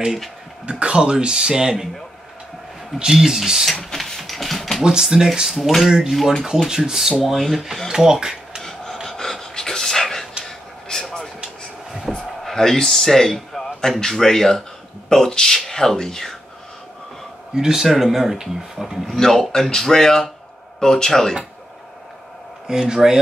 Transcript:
The color is salmon. Jesus. What's the next word, you uncultured swine? Talk. Because it's salmon. How you say Andrea Bocelli? You just said it American, you fucking idiot. No, Andrea Bocelli. Andrea?